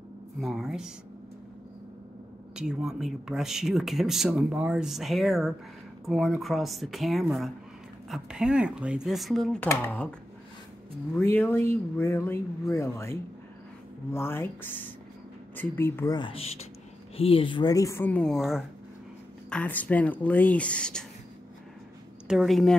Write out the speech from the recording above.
Mars, do you want me to brush you? There's some of Mars' hair going across the camera. Apparently, this little dog really, really, really likes to be brushed. He is ready for more. I've spent at least 30 minutes.